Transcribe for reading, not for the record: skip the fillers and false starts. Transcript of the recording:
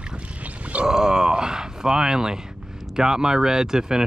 Oh, finally got my red to finish.